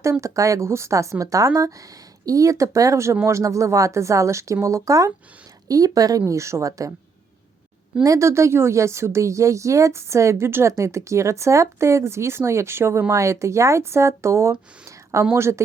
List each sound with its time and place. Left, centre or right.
0.0 s speech: right
8.0 s speech: right
14.8 s a sound: right
15.3 s speech: right